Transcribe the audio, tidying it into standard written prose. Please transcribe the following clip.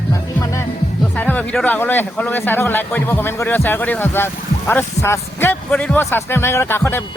নাচিম মানে। তো চাই থাকক ভিডিঅ'টো আগলৈ শেষলৈকে চাই থাকক, লাইক কৰি দিব, কমেণ্ট কৰি দিব, শ্বেয়াৰ কৰি দিব আৰু ছাবস্ক্ৰাইব কৰি দিব। ছাবস্ক্ৰাইব নাই কৰা কাষতে।